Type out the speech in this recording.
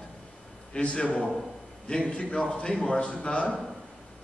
He said, well, you ain't kick me off the team, or I said, no.